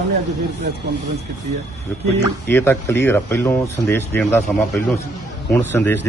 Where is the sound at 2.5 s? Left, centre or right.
Centre.